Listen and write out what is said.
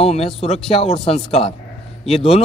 में सुरक्षा और संस्कार ये दोनों।